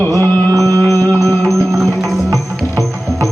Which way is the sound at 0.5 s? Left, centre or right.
Right.